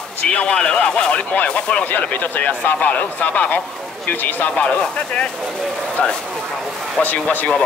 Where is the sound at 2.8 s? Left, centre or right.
Left.